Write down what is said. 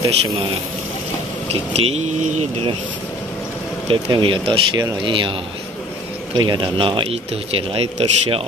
Tới mà kỳ kỹ đi tôi theo giờ tao xia là như nhau cứ giờ đó nó ít thôi chỉ lấy tao xia.